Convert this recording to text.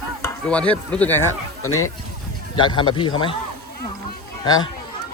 ดูวันเทพรู้สึกไงฮะ ตอนนี้อยากทำแบบพี่เขาไหม ฮะ?